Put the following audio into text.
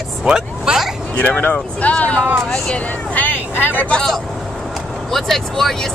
What? What? You never know. Oh, I get it. Hey, I have a joke. What takes 4 years?